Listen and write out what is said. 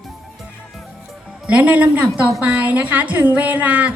และในลำดับต่อไปนะคะ ถึงเวลา